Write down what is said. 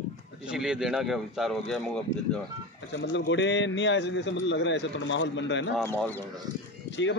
इसीलिए देना का विचार हो गया मुझे अब दे दो। अच्छा, मतलब घोड़े नहीं आए जैसे मतलब लग रहा है, ऐसा थोड़ा माहौल बन रहा है ना? हाँ, माहौल बन रहा है। ठीक है।